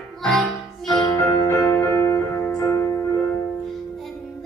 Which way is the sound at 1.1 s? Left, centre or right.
Left.